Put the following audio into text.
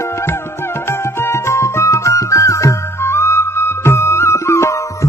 (no speech)